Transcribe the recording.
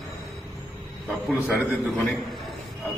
తప్పులు సరిదిద్దుకొని.